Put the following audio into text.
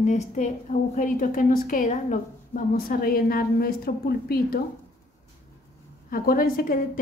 En este agujerito que nos queda lo vamos a rellenar nuestro pulpito. Acuérdense que